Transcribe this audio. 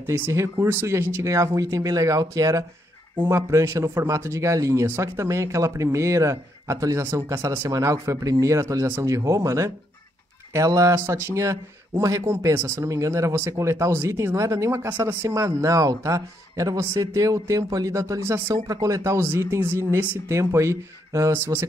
Ter esse recurso e a gente ganhava um item bem legal que era uma prancha no formato de galinha. Só que também aquela primeira atualização Caçada Semanal, que foi a primeira atualização de Roma, né? Ela só tinha uma recompensa, se não me engano era você coletar os itens, não era nenhuma caçada semanal, tá? Era você ter o tempo ali da atualização para coletar os itens e nesse tempo aí, se você